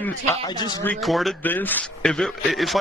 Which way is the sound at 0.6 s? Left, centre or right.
Centre.